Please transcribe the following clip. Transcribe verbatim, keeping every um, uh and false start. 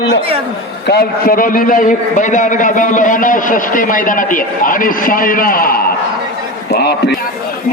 काल चरोलीला मैदान गाजवलं. प्रणव सस्ते मैदानात ये. आणि साईनाथ, बापरे.